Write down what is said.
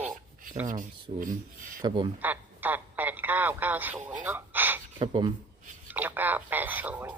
90ครับผม ตัด89 90เนาะ ครับผม แล้วก็80